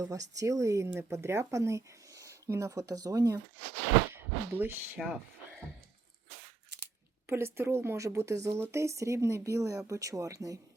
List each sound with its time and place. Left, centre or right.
0.0 s speech: right
4.1 s speech: right
5.0 s speech: centre
7.3 s a woman's voice: right
7.9 s speech: right